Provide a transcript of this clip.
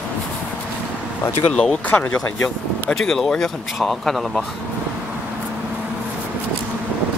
啊，这个楼看着就很硬，哎，这个楼而且很长，看到了吗？